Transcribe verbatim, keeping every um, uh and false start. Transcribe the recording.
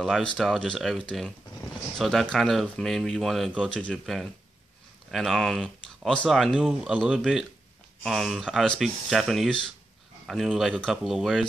Lifestyle, just everything. So that kind of made me want to go to Japan. And um, also I knew a little bit um how to speak Japanese. I knew like a couple of words.